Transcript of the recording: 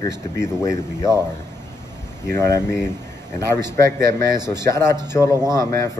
To be the way that we are. You know what I mean? And I respect that, man. So shout out to Cholo Juan, man, for